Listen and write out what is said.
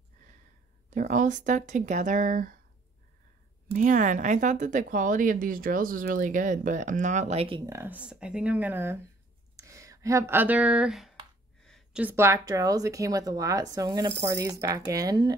They're all stuck together. Man, I thought that the quality of these drills was really good, but I'm not liking this. I think I have other just black drills. It came with a lot, so I'm going to pour these back in.